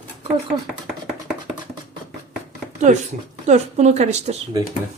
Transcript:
Koy koy. Dur. Hepsini. Dur, bunu karıştır. Bekle.